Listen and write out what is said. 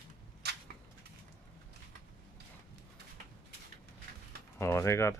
อ๋อนี่ก็